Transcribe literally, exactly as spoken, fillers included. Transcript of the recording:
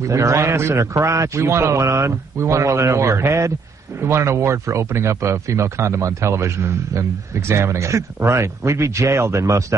and her We- we want- we- ass and her crotch. You put we want a- one on. put We want an one over your award. head. We want an award for opening up a female condom on television and, and examining it. Right. We'd be jailed in most